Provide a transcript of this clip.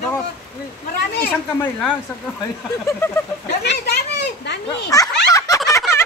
Marami. Isang kamay lang, isang kamay lang. Dami, dami. Dami.